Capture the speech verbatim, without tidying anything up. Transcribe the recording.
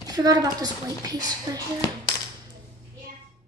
I forgot about this white piece right here.